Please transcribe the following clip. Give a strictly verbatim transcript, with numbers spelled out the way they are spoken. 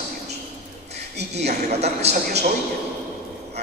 A Dios. Y, y arrebatarles a Dios hoy.